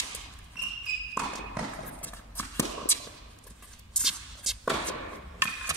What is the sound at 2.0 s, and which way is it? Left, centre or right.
Clip-clop, centre.